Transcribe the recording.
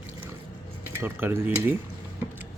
তরকারি লিলি।